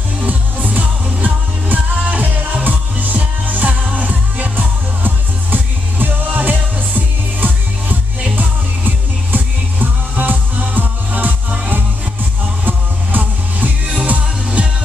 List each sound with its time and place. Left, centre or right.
0.2 s music: right
12.6 s music: right
13.9 s music: right